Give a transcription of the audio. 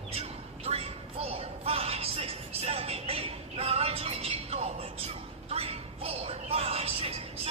2, 3, 4, 5, 6, 7, 8, 9, 20. Keep going. 2, 3, 4, 5, 6,